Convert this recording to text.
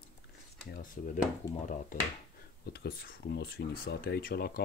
Ia să vedem cum arată. Văd că sunt frumos finisate aici la cap.